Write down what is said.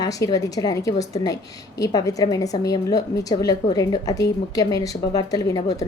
ఆశీర్వదించడానికి వస్తున్నాయి. ఈ పవిత్రమైన సమయంలో మీ చెవులకు రెండు అతి ముఖ్యమైన శుభవార్తలు వినబోతున్నారు.